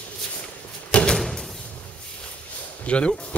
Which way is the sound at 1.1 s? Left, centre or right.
Centre.